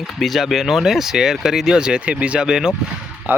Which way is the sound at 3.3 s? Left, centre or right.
Right.